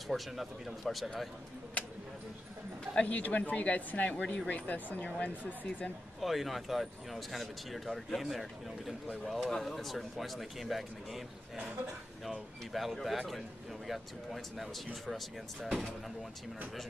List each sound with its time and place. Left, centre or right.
0.1 s speech: centre
3.0 s speech: left
6.2 s speech: centre
12.3 s speech: centre